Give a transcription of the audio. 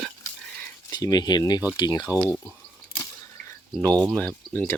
ที่ไม่เห็นนี่เพราะกิ่งเขา โน้มนะครับเนื่องจาก